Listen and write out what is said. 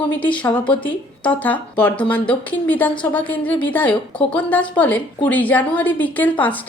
কমিটির সভাপতি তথা বর্ধমান দক্ষিণ বিধানসভা কেন্দ্রের বিধায়ক খোকন দাস বলেন, 20 জানুয়ারি বিকেল 5টা।